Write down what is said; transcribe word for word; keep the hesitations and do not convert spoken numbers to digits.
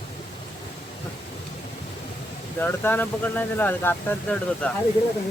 चढताना पकड नाही त्याला, कापताना चढत होता.